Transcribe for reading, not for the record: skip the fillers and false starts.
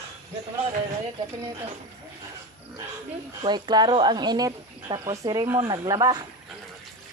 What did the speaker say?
Way klaro ang init. Tapos si Raymond naglaba.